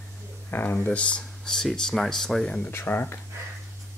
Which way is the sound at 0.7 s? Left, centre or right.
Left.